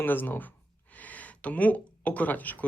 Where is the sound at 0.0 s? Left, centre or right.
Left.